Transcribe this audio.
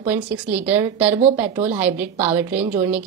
1.6 litre turbo petrol hybrid powertrain जोड़ने।